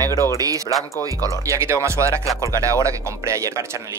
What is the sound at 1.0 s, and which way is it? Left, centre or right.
Speech, right.